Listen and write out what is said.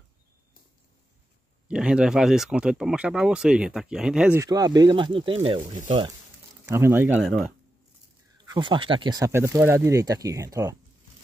E a gente vai fazer esse conteúdo para mostrar para vocês, gente. Aqui a gente resistiu à abelha, mas não tem mel, gente, ó. Tá vendo aí, galera, ó. Deixa eu afastar aqui essa pedra para olhar direito aqui, gente, ó.